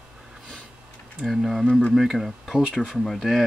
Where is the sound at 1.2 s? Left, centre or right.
Centre.